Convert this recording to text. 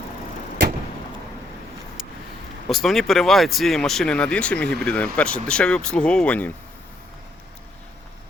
Основні переваги цієї машини над іншими гібридами: перше, дешеві обслуговувані.